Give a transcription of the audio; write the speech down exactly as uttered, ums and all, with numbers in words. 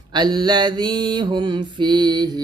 আল্লাযী হুম ফীহি।